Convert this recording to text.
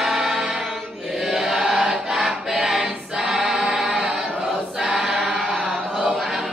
Dātabbaṃ sādhu sādhu.